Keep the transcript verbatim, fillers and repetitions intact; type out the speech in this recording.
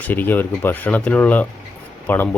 ശരിക്കും അവർക്ക് ഭക്ഷണത്തിനുള്ള പണം.